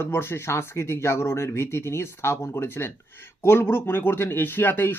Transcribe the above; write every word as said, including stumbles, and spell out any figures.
ভারতবর্ষের সাংস্কৃতিক জাগরণের ভিত্তি তিনি স্থাপন করেছিলেন। কোলব্রুক মনে করতেন এশিয়াতেই।